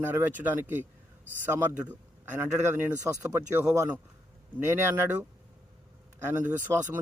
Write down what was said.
నెరవేర్చడానికి సమర్థుడు. ఆయన అంటాడు కదా, నేను స్వస్థపరిచే యెహోవాను నేనే అన్నాడు. ఆయన విశ్వాసం.